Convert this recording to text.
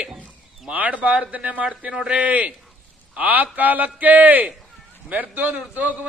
ಮಾಡಬಾರ್ದನ್ನೇ ಮಾಡ್ತೀವಿ ನೋಡ್ರಿ. ಆ ಕಾಲಕ್ಕೆ ಮೆರ್ದೋ ನುರ್ದೋಗ.